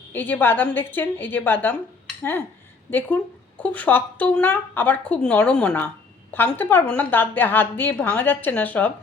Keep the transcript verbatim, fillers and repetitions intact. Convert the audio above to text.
এই যে বাদাম দেখছেন, এই যে বাদাম, হ্যাঁ দেখুন খুব শক্তও না আবার খুব নরমও না, ভাঙতে পারবো না, দাঁত দিয়ে হাত দিয়ে ভাঙা যাচ্ছে না সব।